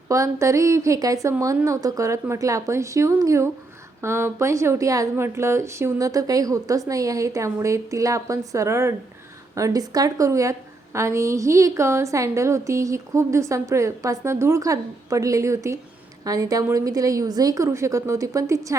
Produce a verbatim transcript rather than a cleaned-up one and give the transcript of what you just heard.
पण तरी फेकायचं मन नव्हतं करत, म्हटलं आपण शिवून घेऊ. पण शेवटी आज म्हटलं शिवणं तर काही होतच नाही आहे, त्यामुळे तिला आपण सरळ डिस्कार्ड करूयात. आणि ही एक सँडल होती, ही खूप दिवसांपासनं धूळ खात पडलेली होती आणि त्यामुळे मी तिला यूजही करू शकत नव्हती, पण ती छान.